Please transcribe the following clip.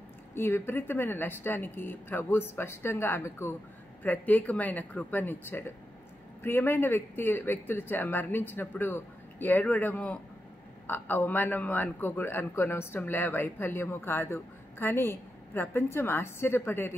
ఈ విపరీతమైన నష్టానికి ప్రభు స్పష్టంగా ఆమెకు ప్రత్యేకమైన కృపనిచ్చాడు. ప్రియమైన వ్యక్తులు మరణించినప్పుడు ఏడవడము అవమానము అనుకోనవసరం లే, వైఫల్యము కాదు. కానీ ప్రపంచం ఆశ్చర్యపడే.